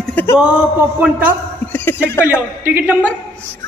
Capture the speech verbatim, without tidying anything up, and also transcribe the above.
दो popcorn tub, seat पे ले आओ। Ticket number?